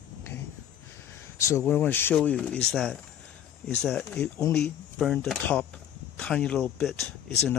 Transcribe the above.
Okay. So what I want to show you is that it only burned the top tiny little bit is enough.